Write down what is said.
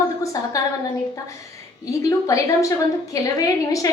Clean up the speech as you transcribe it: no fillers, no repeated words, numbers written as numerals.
ಎಲ್ಲದಕ್ಕೂ ಸಹಕಾರವನ್ನು ನೀಡ್ತಾ, ಈಗಲೂ ಫಲಿತಾಂಶ ಬಂದು ಕೆಲವೇ ನಿಮಿಷ.